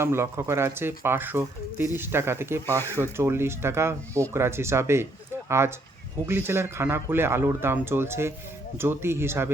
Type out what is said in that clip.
লক্ষ্য করা আছে 530 টাকা থেকে 540 টাকা পোখরাজ হিসাবে। আজ হুগলি জেলার খানাকুলে আলুর দাম চলছে জ্যোতি হিসাবে।